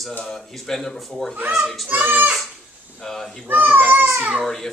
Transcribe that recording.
He's been there before. He has the experience. He will get back to seniority.